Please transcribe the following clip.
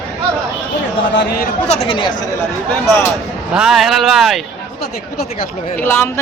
দাদা রে, কোথা থেকে নিয়ে আসছেন এলা ইব্রাহিম ভাই? ভাই হেলাল ভাই, কোথা থেকে আসলো ভাই? এগুলো আমদানি।